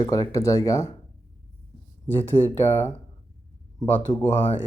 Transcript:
একটা জায়গা, যেহেতু এটা বাতু গুহা।